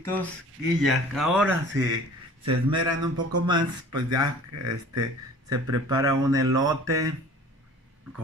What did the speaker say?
Y ya, ahora si se esmeran un poco más, pues ya se prepara un elote.